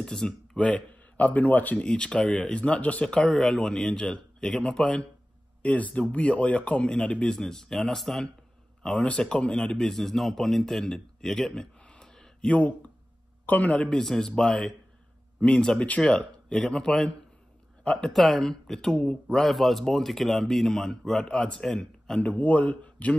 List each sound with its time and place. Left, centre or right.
0.0 s a man's voice: centre
0.6 s a man's voice: left
1.8 s speech: centre
3.1 s speech: centre
7.2 s speech: centre
9.0 s speech: left
11.8 s a sound: centre
12.4 s speech: left
13.8 s speech: centre
18.1 s speech: centre
19.3 s speech: centre
22.2 s speech: left